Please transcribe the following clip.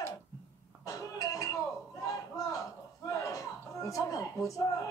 이 처음에 뭐지?